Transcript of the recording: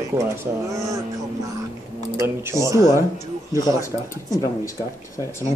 Qua una donnicciola. Il tuo, eh? Giocare a scacchi. Compriamo gli scacchi. Se non